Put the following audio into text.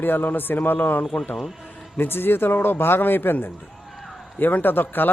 మీడియాలోనూ సినిమాలోనూ అనుకుంటాం, నిత్య జీవితంలో కూడా భాగం అయిపోయిందండి. ఏమంటే అదొక కళ.